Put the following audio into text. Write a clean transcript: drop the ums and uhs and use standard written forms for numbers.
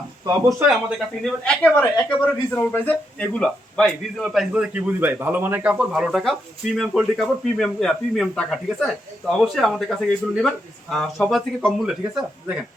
তো অবশ্যই আমাদের কাছে নেবেন একেবারে একেবারে রিজনেবল প্রাইসে এগুলো। ভাই, রিজনেবল প্রাইস বলতে কি বুঝি ভাই? ভালো মানের কাপড়, ভালো টাকা, প্রিমিয়াম কোয়ালিটি কাপড়, প্রিমিয়াম প্রিমিয়াম টাকা, ঠিক আছে? তো অবশ্যই আমাদের কাছে এগুলো নেবেন সবার থেকে কম মূল্যে, ঠিক আছে? দেখেন।